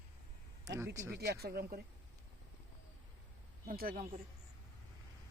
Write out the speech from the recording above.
আর বিটি 100 গ্রাম করে, 50 গ্রাম করে।